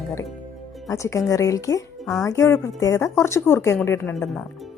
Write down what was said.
കറി. ആ ചിക്കൻ കറിയിലേക്ക് ആകെ ഒരു പ്രത്യേകത കുറച്ച് കൂർക്കയും കൂടി ഇടുന്നുണ്ടെന്നാണ്.